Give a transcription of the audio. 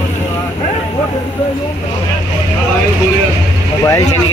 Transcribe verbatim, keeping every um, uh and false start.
Mobile.